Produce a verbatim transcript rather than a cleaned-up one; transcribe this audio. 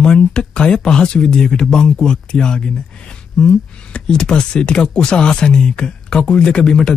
තමන්ට කය පහසු විදියකට බංකුවක් තියාගෙන, ඊට පස්සේ ටිකක් උස ආසනයක කකුල් දෙක බිමට.